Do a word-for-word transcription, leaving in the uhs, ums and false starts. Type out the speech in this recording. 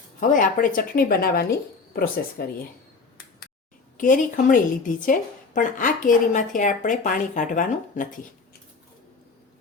હવે આપણે ચટણી બનાવવાની પ્રોસેસ કરીએ. કેરી ખમણી લીધી છે, પણ આ કેરીમાંથી આપણે પાણી કાઢવાનું નથી.